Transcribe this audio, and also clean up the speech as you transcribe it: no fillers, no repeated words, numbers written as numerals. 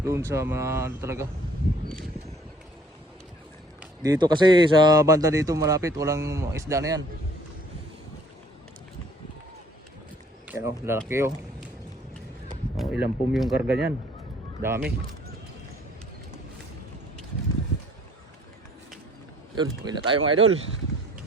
Doon sa mga ano talaga. Dito kasi sa banda dito malapit, walang mga isda na yan. Yan oh, lalaki oh. Oh, ilang pum yung karga niyan. Dami. Yun, uwi na tayo mga idol.